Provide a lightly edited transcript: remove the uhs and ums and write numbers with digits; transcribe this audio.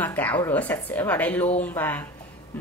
Cạo rửa sạch sẽ vào đây luôn và.